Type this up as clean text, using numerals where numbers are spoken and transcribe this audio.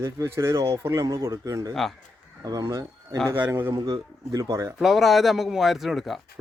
ഇതിപ്പോൾ ചെറിയൊരു ഓഫറിൽ നമ്മൾ കൊടുക്കുന്നുണ്ട്. അപ്പോൾ നമ്മൾ അതിന്റെ കാര്യങ്ങളൊക്കെ നമുക്ക് ഇതിൽ പറയാം. ഫ്ലവർ ആയത് നമുക്ക് 3000-ന് കൊടുക്കാം.